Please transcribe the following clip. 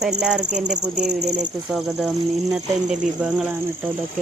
എല്ലാവർക്കും എന്റെ പുതിയ വീഡിയോയിലേക്ക് സ്വാഗതം. ഇന്നത്തെ എന്റെ വിഭവങ്ങളാണ് കേട്ടോ ഇതൊക്കെ.